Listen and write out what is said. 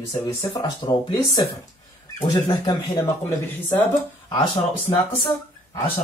يساوي 0، H3O plus 0. وجدناه كم حينما قمنا بالحساب؟ 10 أس ناقص 10.